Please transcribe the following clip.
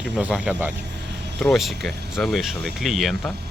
Потрібно заглядати. Тросики залишили клієнта.